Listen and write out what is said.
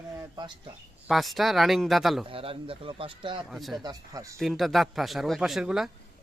পাঁচটা। পাঁচটা রানিং দাঁতালো। হ্যাঁ, রানিং দেখালো পাঁচটা, তিনটা দাঁত ফাঁস। তিনটা দাঁত ফাঁস। আর ও পাশের গুলা?